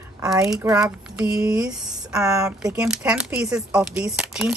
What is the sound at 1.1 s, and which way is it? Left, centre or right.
Speech, centre.